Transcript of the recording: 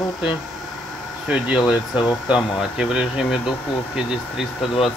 Минуты. Все делается в автомате в режиме духовки. Здесь 320.